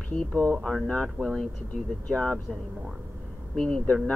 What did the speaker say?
People are not willing to do the jobs anymore, meaning they're not.